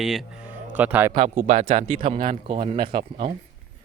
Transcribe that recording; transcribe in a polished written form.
ก็ถ่ายภาพครูบาอาจารย์ที่ทำงานก่อนนะครับ เอา